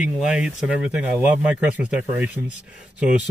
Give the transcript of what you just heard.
lights and everything. I love my Christmas decorations. So as